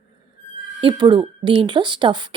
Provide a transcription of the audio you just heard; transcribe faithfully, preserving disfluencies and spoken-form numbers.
ఇప్పుడు దీంట్లో స్టఫ్.